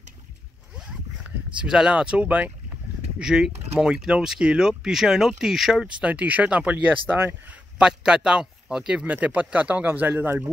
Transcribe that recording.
Si vous allez en dessous, ben, j'ai mon hypnose qui est là. Puis j'ai un autre t-shirt, c'est un t-shirt en polyester, pas de coton. OK, vous ne mettez pas de coton quand vous allez dans le bois.